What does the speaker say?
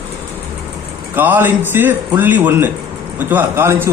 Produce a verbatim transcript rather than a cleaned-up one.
கால் inch புள்ளி ஒன்று, ஓகேவா? கால் இன்ச்சு.